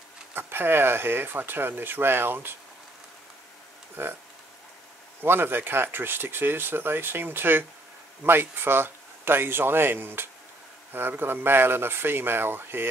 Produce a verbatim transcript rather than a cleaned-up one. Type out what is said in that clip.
A pair here, if I turn this round, uh, one of their characteristics is that they seem to mate for days on end. Uh, we've got a male and a female here.